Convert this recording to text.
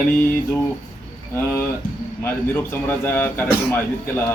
आणि जो माझ्या निरोप सम्राचा कार्यक्रम आयोजित केला.